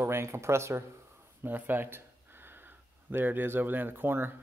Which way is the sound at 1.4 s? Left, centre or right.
Right.